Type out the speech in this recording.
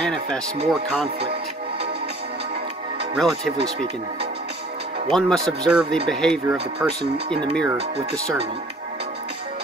Manifests more conflict. Relatively speaking, one must observe the behavior of the person in the mirror with discernment.